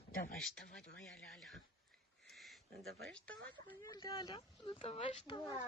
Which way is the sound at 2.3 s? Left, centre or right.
Centre.